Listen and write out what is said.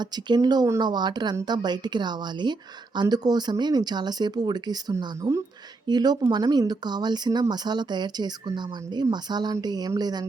చికెన్లో ఉన్న వాటర్ అంతా బయటికి రావాలి. అందుకోసమే నేను చాలాసేపు ఉడికిస్తున్నాను. ఈలోపు మనం ఇందుకు కావాల్సిన మసాలా తయారు చేసుకుందామండి. మసాలా అంటే ఏం లేదండి.